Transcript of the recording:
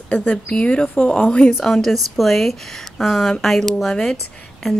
The beautiful always on display. I love it. And